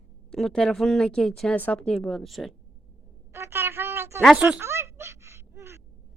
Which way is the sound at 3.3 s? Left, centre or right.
Centre.